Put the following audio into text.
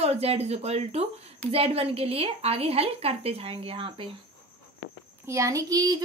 और z is equal to z1 के लिए आगे हल करते जाएंगे यहाँ पे। यानी कि।